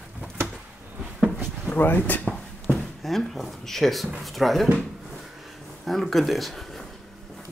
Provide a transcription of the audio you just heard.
Right, and have a chest of dryer. And look at this.